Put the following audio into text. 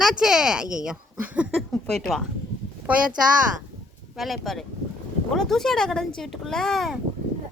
என்னாச்சு? ஐயையோ, போயிட்டு வா. போயாச்சா? வேலையை பாரு. இவ்வளோ தூசியாடா கிடந்துச்சு வீட்டுக்குள்ளே.